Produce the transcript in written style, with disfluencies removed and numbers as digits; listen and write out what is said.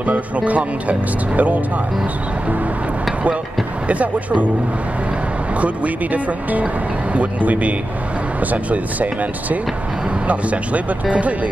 Emotional context at all times. Well, if that were true, could we be different? Wouldn't we be essentially the same entity? Not essentially, but completely.